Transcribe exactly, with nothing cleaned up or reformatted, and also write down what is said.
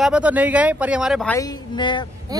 पे तो नहीं गए, पर ये हमारे भाई ने।